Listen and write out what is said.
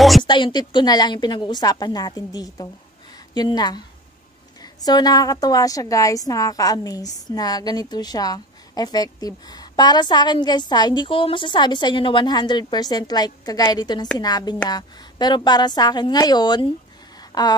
Basta yung tit ko na lang yung pinag-uusapan natin dito. Yun na. So, nakakatuwa siya guys, nakaka-amaze na ganito siya effective. Para sa akin guys ha, hindi ko masasabi sa inyo na 100% like kagaya dito ng sinabi niya. Pero para sa akin ngayon,